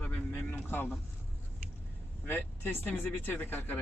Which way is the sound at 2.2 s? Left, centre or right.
Left.